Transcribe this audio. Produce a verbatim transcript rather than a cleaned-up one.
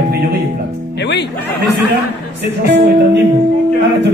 A priori est plate. Eh oui. Messieurs, dames, cette chanson est un hymne à la